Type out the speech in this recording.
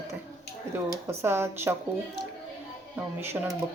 ಇದು ಹೊಸ ಚಾಕು ನಾವು ಮೀಶೋನಲ್ಲಿ ಬುಕ್.